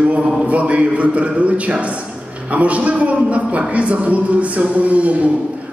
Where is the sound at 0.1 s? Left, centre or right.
Right.